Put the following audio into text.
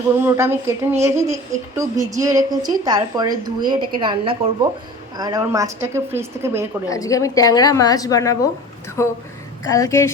কুমড়োটা আমি কেটে নিয়েছি, দিয়ে একটু ভিজিয়ে রেখেছি, তারপরে ধুয়ে এটাকে রান্না করব। আর আমার মাছটাকে ফ্রিজ থেকে বের করে আজকে আমি ট্যাংরা মাছ বানাবো। তো কালকে।